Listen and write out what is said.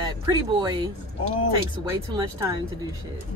Pretty boy takes way too much time to do shit.